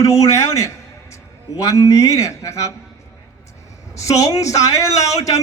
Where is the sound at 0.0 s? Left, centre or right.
Left.